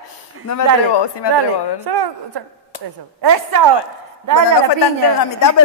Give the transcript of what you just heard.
No me atrevo, sí me atrevo. A ver. Solo, eso. ¡Eso! Dale. Bueno, no fue tan en la mitad, pero.